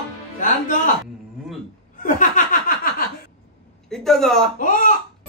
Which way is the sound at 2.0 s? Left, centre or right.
Left.